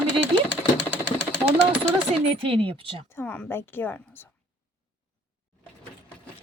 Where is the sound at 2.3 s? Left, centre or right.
Right.